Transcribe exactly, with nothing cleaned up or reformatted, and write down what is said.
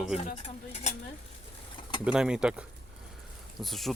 Zaraz tam dojdziemy. Bynajmniej tak z rzutu.